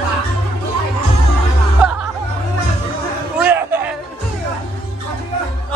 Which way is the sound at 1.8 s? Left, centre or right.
Centre.